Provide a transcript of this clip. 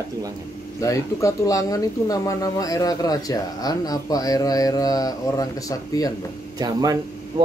Katulangan. Nah, itu Katulangan itu nama-nama era kerajaan apa era-era orang kesaktian, Bang? Zaman